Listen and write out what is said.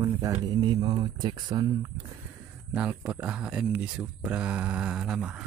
Kali ini mau cek sound knalpot AHM di Supra lama.